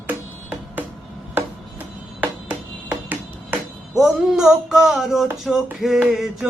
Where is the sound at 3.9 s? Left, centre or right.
Centre.